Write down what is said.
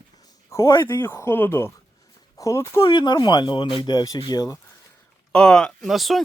Ховайте їх в холодок. В холодкові нормально воно йде все діло. А на сонці.